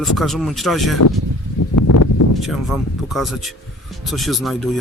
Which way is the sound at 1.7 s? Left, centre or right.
Left.